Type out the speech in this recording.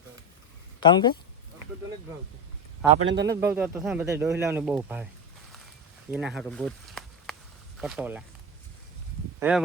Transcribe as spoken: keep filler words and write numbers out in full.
કામ કે આપણે તો નથી ભાવતો, તો છે ને બધા ડોહિલાઓને બહુ ભાવે, એના હાટું ગોત પટોલા. હે.